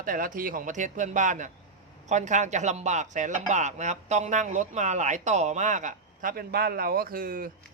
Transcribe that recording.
แต่ละทีของประเทศเพื่อนบ้านน่ะ ค่อนข้างจะลำบากแสนลำบากนะครับ ต้องนั่งรถมาหลายต่อมากอ่ะ ถ้าเป็นบ้านเราก็คือ